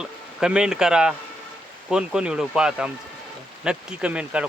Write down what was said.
Comment करा, कोण कोण व्हिडिओ पाहत आमचं, नक्की कमेंट करा.